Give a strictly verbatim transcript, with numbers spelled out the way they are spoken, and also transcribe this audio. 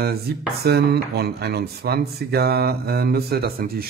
siebzehn und einundzwanziger äh, Nüsse, das sind die